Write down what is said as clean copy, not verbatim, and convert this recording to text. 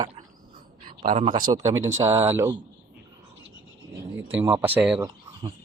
Para makasuot kami dun sa loob. Ito yung mga pasero.